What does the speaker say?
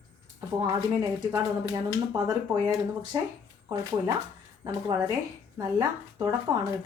അപ്പോൾ ആദ്യമേ negative card വന്നപ്പോൾ ഞാനൊന്ന് പതറിപ്പോയായിരുന്നു. പക്ഷേ കുഴപ്പമില്ല, നമുക്ക് വളരെ നല്ല തുടക്കമാണ്.